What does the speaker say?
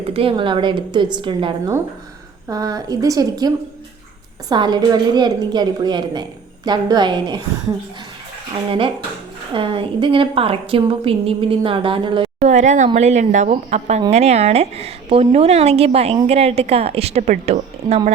എടുത്തിട്ട് ഞങ്ങളവിടെ എടുത്തു വെച്ചിട്ടുണ്ടായിരുന്നു. ഇത് ശരിക്കും സാലഡ് വെള്ളരി ആയിരുന്നെങ്കിൽ അടിപൊളിയായിരുന്നേ, രണ്ടും ആയേനെ. അങ്ങനെ ഇതിങ്ങനെ പറിക്കുമ്പോൾ പിന്നെയും പിന്നെയും നടാനുള്ള വരെ നമ്മളിലുണ്ടാവും. അപ്പം അങ്ങനെയാണ്. പൊന്നൂനാണെങ്കിൽ ഭയങ്കരമായിട്ട് ഇഷ്ടപ്പെട്ടു നമ്മുടെ.